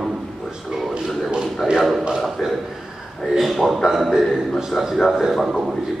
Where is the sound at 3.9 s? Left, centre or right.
Centre.